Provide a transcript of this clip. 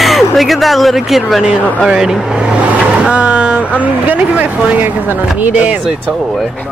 Look at that little kid running already. I'm going to keep my phone here because I don't need it. Doesn't say tow away.